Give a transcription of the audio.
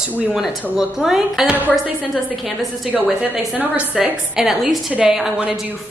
we want it to look like. And then of course they sent us the canvases to go with it. They sent over 6, and at least today I want to do